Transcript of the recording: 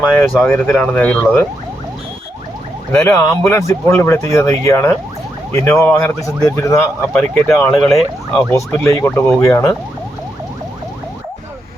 ഒരു സാഹചര്യത്തിലാണ് നിലവിലുള്ളത്. എന്തായാലും ആംബുലൻസ് ഇപ്പോൾ ഇവിടെ എത്തിച്ചേർന്നിരിക്കുകയാണ്. ഇന്നോവ വാഹനത്തിൽ സഞ്ചരിച്ചിരുന്ന പരിക്കേറ്റ ആളുകളെ ഹോസ്പിറ്റലിലേക്ക് കൊണ്ടുപോവുകയാണ്.